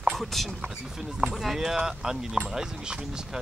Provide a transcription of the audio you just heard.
Kutschen. Also ich finde es eine sehr angenehme Reisegeschwindigkeit.